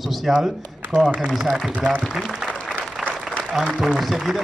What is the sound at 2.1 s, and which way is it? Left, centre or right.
Speech, centre.